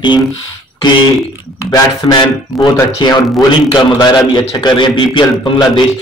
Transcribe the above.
Team के batsman बहुत अच्छे हैं और बॉलिंग का मुजाहरा भी अच्छा कर रहे हैं। बीपीएल बांग्लादेश।